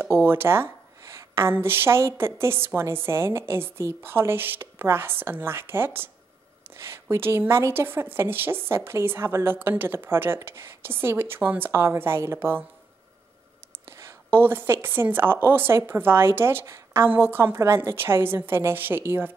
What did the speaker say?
Order, and the shade that this one is in is the Polished Brass Unlacquered. We do many different finishes, so please have a look under the product to see which ones are available. All the fixings are also provided and will complement the chosen finish that you have